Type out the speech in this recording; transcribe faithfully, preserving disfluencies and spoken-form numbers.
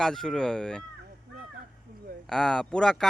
কাজ শুরু হবে। হ্যাঁ, পুরা।